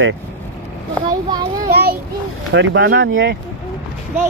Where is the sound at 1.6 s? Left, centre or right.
Right.